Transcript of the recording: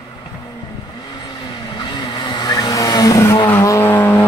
(no speech)